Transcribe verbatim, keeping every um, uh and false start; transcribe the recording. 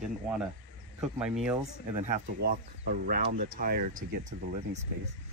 Didn't want to cook my meals and then have to walk around the tire to get to the living space.